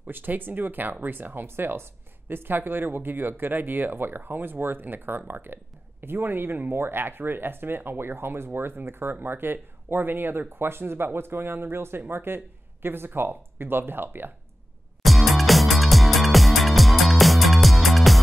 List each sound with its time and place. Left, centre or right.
0.0 s speech: right
15.0 s music: centre